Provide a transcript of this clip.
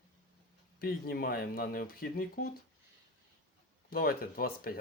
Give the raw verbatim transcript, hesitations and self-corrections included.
Піднімаємо на необхідний кут. Давайте двадцять п'ять.